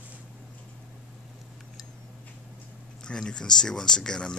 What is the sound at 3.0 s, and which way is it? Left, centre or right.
Speech, centre.